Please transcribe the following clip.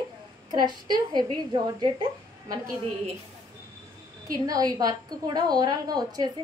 Crushed heavy georgette. మనకి ఇది కింద ఈ వర్క్ కూడా ఓవరాల్గా వచ్చేసి.